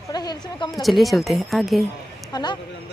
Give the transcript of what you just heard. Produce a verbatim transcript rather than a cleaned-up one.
तो चलिए चलते हैं आगे। है ना।